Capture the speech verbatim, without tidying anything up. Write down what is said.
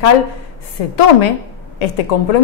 Se tome este compromiso.